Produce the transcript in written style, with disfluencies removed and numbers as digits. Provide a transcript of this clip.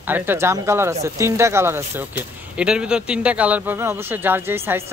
আরেকটা জাম কালার আছে, তিনটা কালার আছে। ওকে, এটার ভিতর তিনটা কালার পাবেন। অবশ্যই যার যেই সাইজটা।